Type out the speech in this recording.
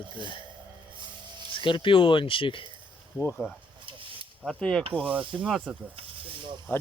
Скорпіончик. Оха. А ти якого? 17? А.